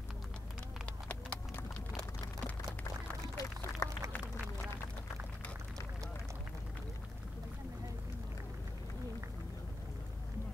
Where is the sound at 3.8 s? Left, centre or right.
Left.